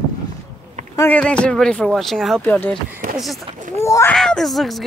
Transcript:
Okay, thanks everybody for watching. I hope y'all did. It's just, wow, this looks good.